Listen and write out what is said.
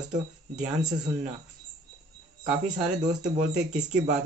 दोस्तों ध्यान से सुनना। काफ़ी सारे दोस्त बोलते हैं किसकी बात।